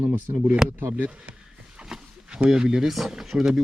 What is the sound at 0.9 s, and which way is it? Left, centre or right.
Speech, right.